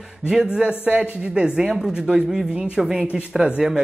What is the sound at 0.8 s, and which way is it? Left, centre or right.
A man's voice, right.